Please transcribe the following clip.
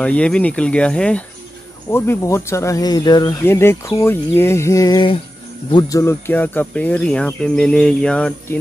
ये भी निकल गया है। और भी बहुत सारा है इधर। ये देखो, ये है भूत जलोकिया का पेड़। यहाँ पे मैंने यहाँ 3